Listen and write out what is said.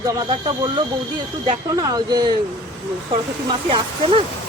জমাদারটা বললো, বৌদি একটু দেখো না, ওই যে সরস্বতী মাসি আসছে না।